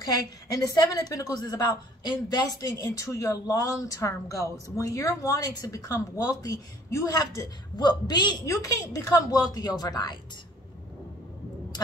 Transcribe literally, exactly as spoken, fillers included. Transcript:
Okay, and the Seven of Pentacles is about investing into your long-term goals. When you're wanting to become wealthy, you have to well be you can't become wealthy overnight.